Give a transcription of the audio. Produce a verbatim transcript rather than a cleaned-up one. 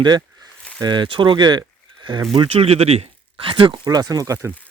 에, 초록의 에, 물줄기들이 가득 올라선 것 같은.